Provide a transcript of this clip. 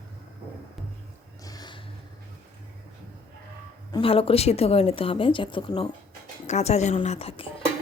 ভালো করে সিদ্ধ করে নিতে হবে যাতে কোনো কাঁচা যেন না থাকে।